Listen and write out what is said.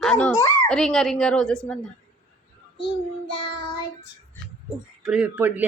अनु, रिंगा रिंगा रोजेस म्हण ना. पडली.